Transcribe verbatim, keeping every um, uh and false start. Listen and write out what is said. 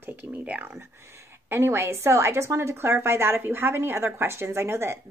taking me down. Anyway, so I just wanted to clarify that. If you have any other questions, I know that